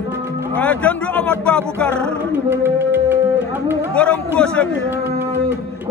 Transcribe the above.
Waaye kenn du Amat Baboucar borom koose bi.